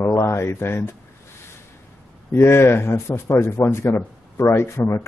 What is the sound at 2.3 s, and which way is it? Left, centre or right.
Speech, left.